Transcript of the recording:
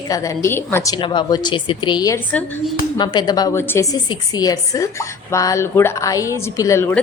కాదండి, మా చిన్న బాబు వచ్చేసి 3 ఇయర్స్, మా పెద్ద బాబు వచ్చేసి 6 ఇయర్స్. వాళ్ళు కూడా ఆ ఏజ్ పిల్లలు కూడా.